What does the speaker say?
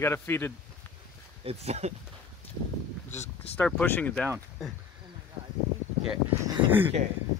Gotta feed it. It's Just start pushing it down. Oh my god. Okay. Okay.